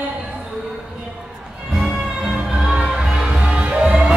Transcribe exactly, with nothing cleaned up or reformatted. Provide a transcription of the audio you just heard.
So you can.